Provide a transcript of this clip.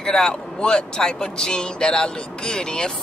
Figured out what type of jean that I look good in.